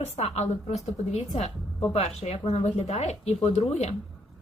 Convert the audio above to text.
Проста, але просто подивіться, по-перше, як вона виглядає, і по-друге,